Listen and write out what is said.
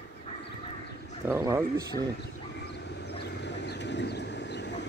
Então lá os bichinhos.